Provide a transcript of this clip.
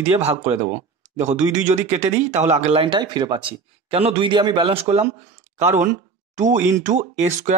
দিয়ে ভাগ করে দেবো। দেখো, দুই দুই যদি কেটে দিই, তাহলে আগের লাইনটাই ফিরে পাচ্ছি। কেন দুই দিয়ে আমি ব্যালেন্স করলাম? কারণ 2 into a square.